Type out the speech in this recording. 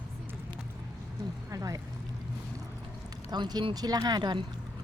อร่อย สองชิ้นชิ้นละ5 ดอล